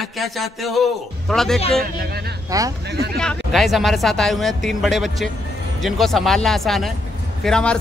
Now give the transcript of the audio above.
क्या चाहते हो? थोड़ा देख के। हाँ गाइस हमारे साथ आए हुए हैं तीन बड़े बच्चे जिनको संभालना आसान है। फिर हमारे।